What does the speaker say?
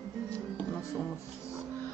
نص ونص.